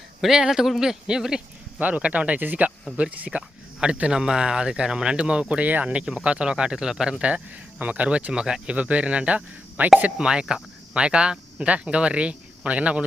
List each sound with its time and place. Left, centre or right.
0.2 s speech: centre
1.8 s speech: right